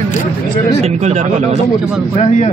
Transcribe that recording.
వెనుకలు జరగాలి కదా.